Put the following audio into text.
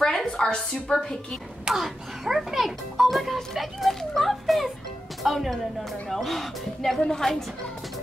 Friends are super picky. Oh, perfect. Oh my gosh, Becky would love this. Oh, no, no, no, no, no. Never mind.